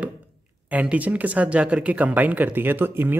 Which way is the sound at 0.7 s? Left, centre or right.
Centre.